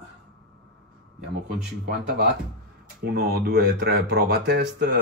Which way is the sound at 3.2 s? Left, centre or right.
Right.